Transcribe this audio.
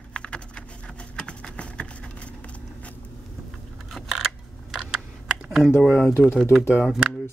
And the way I do it, I do it diagonally.